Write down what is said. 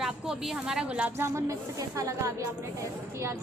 आपको अभी हमारा गुलाब जामुन मिक्स कैसा लगा? अभी आपने टेस्ट किया?